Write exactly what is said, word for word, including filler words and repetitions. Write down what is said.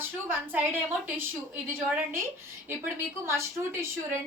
Mashru, one side ఏమో tissue. ఇది చూడండి, ఇప్పుడు మీకు మష్రూ టిష్యూ రెండు.